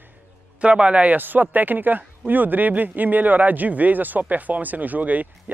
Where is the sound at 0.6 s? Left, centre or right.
Right.